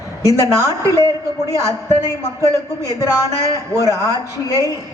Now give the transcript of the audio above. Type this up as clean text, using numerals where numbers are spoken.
இந்த நாட்டிலே இருக்கக்கூடிய அத்தனை மக்களுக்கும் எதிரான ஒரு ஆட்சியை.